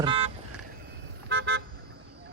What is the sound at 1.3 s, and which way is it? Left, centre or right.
Toot, right.